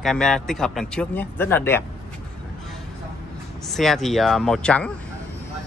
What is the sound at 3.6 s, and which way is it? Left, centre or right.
A man's voice, centre.